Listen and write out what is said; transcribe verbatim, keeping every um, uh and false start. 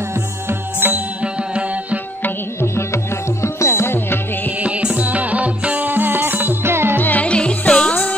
Ni da sa re ma pa ga re sa.